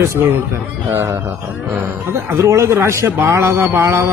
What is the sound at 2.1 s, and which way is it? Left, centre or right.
A man's voice, right.